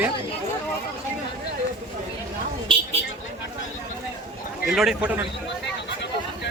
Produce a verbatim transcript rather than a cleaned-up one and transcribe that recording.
ಇಲ್ಲಿ ನೋಡಿ, ಫೋಟೋ ನೋಡಿ.